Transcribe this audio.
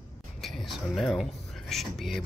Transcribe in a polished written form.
Okay, so now I should be able